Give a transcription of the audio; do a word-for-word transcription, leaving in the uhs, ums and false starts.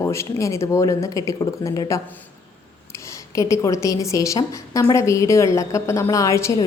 പോർഷനും ഞാൻ ഇതുപോലൊന്ന് കെട്ടിക്കൊടുക്കുന്നുണ്ട് കേട്ടോ. കെട്ടിക്കൊടുത്തതിന് ശേഷം നമ്മുടെ വീടുകളിലൊക്കെ ഇപ്പോൾ നമ്മൾ ആഴ്ചയിൽ.